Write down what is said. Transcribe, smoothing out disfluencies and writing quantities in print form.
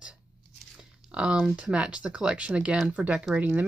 To match the collection again for decorating the